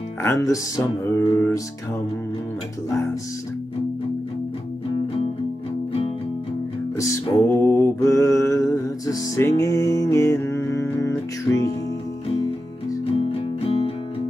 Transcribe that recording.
And the summer's come at last. The small birds are singing in the trees.